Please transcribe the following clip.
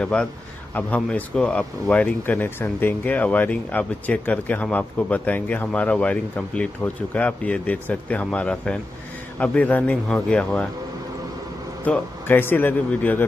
बाद अब हम इसको अब वायरिंग कनेक्शन देंगे। वायरिंग अब चेक करके हम आपको बताएंगे। हमारा वायरिंग कंप्लीट हो चुका है। आप ये देख सकते हैं हमारा फैन अभी रनिंग हो गया हुआ है। तो कैसी लगी वीडियो? अगर